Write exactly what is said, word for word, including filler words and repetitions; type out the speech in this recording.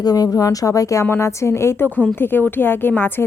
Everyone, সবাই কেমন আছেন? এই তো ঘুম থেকে উঠে আগে মাছের।